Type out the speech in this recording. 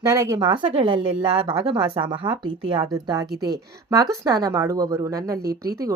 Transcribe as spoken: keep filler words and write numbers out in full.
ನನಗೆ ಮಾಸಗಳಲ್ಲೆಲ್ಲ ಮಾಘಮಾಸ ಮಹಾಪ್ರೀತಿಯಾದುದಾಗಿದೆ. ಮಾಘಸ್ನಾನ ಮಾಡುವವರು ನನ್ನಲ್ಲಿ ಪ್ರೀತಿ.